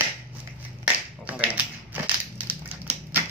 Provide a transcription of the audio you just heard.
Topeng.